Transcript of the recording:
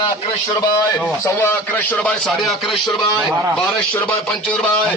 1100 रुपये, 1125 रुपये, 1150 रुपये, 1200 रुपये, 25 रुपये.